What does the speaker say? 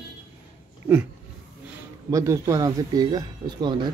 बस दोस्तों आराम से पिएगा उसको अंदर।